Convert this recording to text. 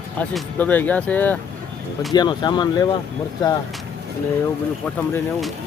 આશીષ દવે ગયા છે ભજીયાનો સામાન લેવા, મરચાં અને એવું બધું, કોથમરીને એવું.